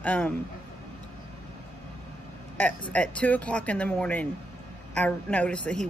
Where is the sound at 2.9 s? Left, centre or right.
Centre.